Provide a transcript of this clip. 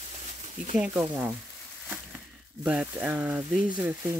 You can't go wrong. But these are the things.